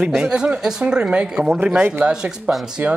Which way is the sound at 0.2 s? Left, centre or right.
Centre.